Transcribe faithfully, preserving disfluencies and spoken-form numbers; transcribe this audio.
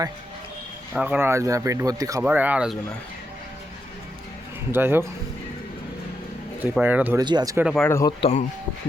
এখন আর আসবে না, পেট ভর্তি খাবার আর আসবে না। যাই হোক, তো এই পায়রাটা ধরেছি। আজকে একটা পায়রা ধরতাম।